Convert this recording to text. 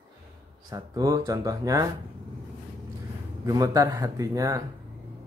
Satu contohnya, gemetar hatinya.